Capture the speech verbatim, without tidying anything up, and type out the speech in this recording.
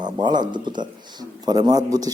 ಭಾಳ ಅದ್ಭುತ, ಪರಮಾದ್ಭುತ.